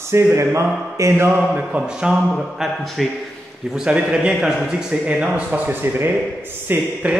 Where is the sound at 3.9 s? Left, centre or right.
Centre.